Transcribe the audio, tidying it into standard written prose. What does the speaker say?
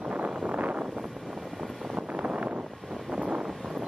(no speech)